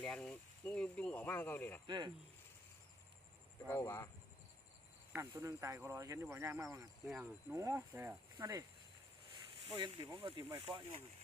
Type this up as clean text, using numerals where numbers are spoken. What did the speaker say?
แล่นมึงยุ่งออกมาเขาเลยล่ะ เด้ ก็ว่า นั่นตัวหนึงตายก็รอเห็นอยู่บ่ย่างมาว่างั้น ไม่ยัง หนู ใช่ นั่นดิบ่เห็นติผมก็ติ่มไว้เกาะอยู่ว่างั้น